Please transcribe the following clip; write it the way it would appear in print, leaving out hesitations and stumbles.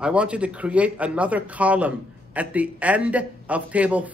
I want you to create another column at the end of table